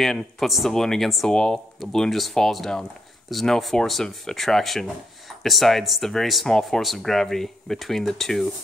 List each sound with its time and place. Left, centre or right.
0.0 s speech: centre
1.3 s speech: centre